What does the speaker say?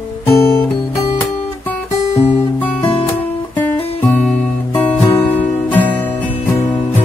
(no speech)